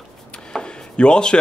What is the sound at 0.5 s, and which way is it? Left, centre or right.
Chopping, left.